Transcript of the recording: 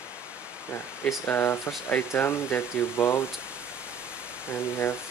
Yeah, it's a first item that you bought, and you have.